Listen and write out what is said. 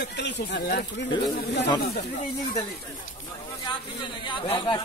এখন।